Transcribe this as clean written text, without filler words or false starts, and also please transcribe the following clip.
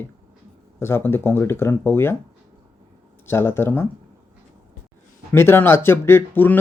असं आपण ते काँक्रिटीकरण पाहूया. चला तर मग मित्रांनो, आजचे अपडेट पूर्ण.